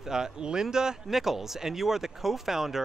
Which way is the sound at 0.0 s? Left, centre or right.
Centre.